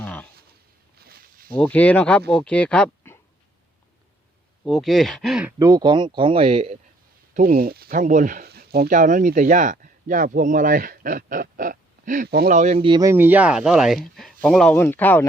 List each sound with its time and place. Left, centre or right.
0.0 s a sound: centre
0.9 s a sound: right
1.5 s speech: centre
4.6 s speech: centre; by 6.7 s right
7.3 s speech: right
12.5 s speech: right; by 15.3 s centre